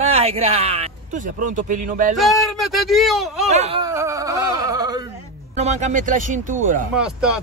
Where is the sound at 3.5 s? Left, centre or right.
Right.